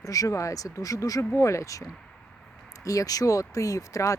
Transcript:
Проживається дуже-дуже боляче. І якщо ти втратив